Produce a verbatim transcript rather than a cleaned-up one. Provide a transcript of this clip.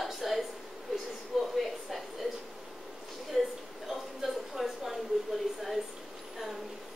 Size, which is what we expected, because it often doesn't correspond with body size. Um,